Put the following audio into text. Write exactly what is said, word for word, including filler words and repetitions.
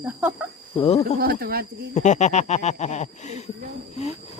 Oh.